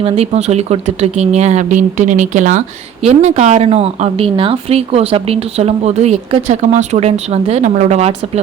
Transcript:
வந்து இப்போ சொல்லி கொடுத்துட்ருக்கீங்க அப்படின்ட்டு நினைக்கலாம். என்ன காரணம் அப்படின்னா, ஃப்ரீ கோர்ஸ் அப்படின்ட்டு சொல்லும்போது எக்கச்சக்கமாக ஸ்டூடெண்ட்ஸ் வந்து நம்மளோட வாட்ஸ்அப்பில்.